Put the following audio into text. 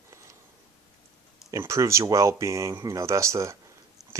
Improves your well-being. You know, that's the